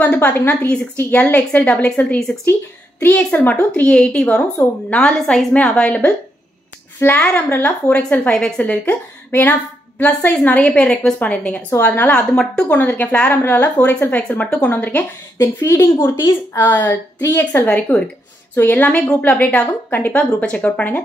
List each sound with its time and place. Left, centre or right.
0.0 s a woman's voice: centre
3.2 s a woman's voice: centre
3.4 s a woman's voice: left
7.2 s a woman's voice: centre
7.4 s a woman's voice: left
10.6 s a woman's voice: centre
12.1 s a woman's voice: centre
12.6 s a woman's voice: left
15.3 s a woman's voice: left
17.2 s speech: left
17.6 s a woman's voice: centre